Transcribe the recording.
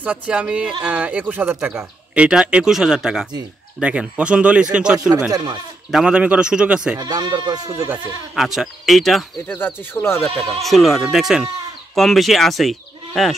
চাচ্ছি আমি 21,000 টাকা। এটা 21,000 টাকা। জি। দেখেন, পছন্দ হলে স্ক্রিনশট তুলবেন। দামাদামি করার সুযোগ আছে? হ্যাঁ, দাম দর করার সুযোগ আছে। আচ্ছা, এইটা? এটা যাচ্ছে 16,000 টাকা। 16,000। দেখছেন, কম বেশি আছেই। হ্যাঁ।